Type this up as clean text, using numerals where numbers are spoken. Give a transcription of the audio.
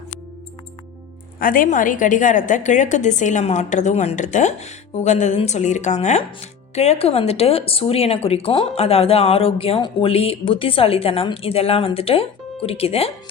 அதே மாதிரி கடிகாரத்தை கிழக்கு திசையில் மாற்றுறதும் வந்துட்டு உகந்ததுன்னு சொல்லியிருக்காங்க. கிழக்கு வந்துட்டு சூரியனை குறிக்கும். அதாவது ஆரோக்கியம், ஒளி, புத்திசாலித்தனம் இதெல்லாம் வந்துட்டு குறிக்குது.